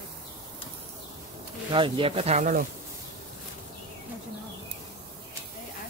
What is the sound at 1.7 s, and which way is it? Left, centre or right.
Speech, right.